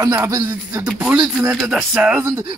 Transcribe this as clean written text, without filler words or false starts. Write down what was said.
The bullets and the shells and the